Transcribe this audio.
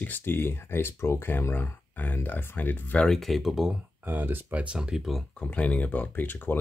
6D Ace Pro camera, and I find it very capable, despite some people complaining about picture quality.